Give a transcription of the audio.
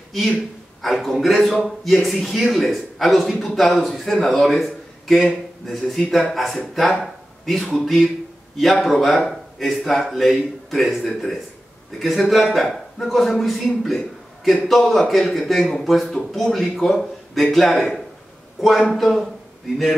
Ir al Congreso y exigirles a los diputados y senadores que necesitan aceptar, discutir y aprobar esta ley 3 de 3. ¿De qué se trata? Una cosa muy simple, que todo aquel que tenga un puesto público declare cuánto dinero.